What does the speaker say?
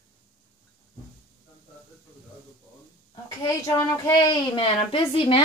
Okay, John, okay, man. I'm busy, man.